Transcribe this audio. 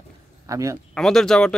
আমি আমাদের যাওয়াটা।